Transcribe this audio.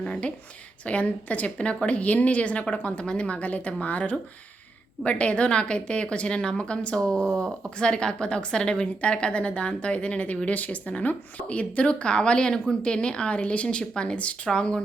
అంటే సో ఎంత చెప్పినా కూడా, ఎన్ని చేసినా కూడా కొంతమంది మగాళ్ళైతే మారరు. బట్ ఏదో నాకైతే ఒక చిన్న నమ్మకం. సో ఒకసారి కాకపోతే ఒకసారి వింటారు కదన్న దాంతో అయితే నేనైతే వీడియోస్ చేస్తున్నాను. ఇద్దరు కావాలి అనుకుంటేనే ఆ రిలేషన్షిప్ అనేది స్ట్రాంగ్.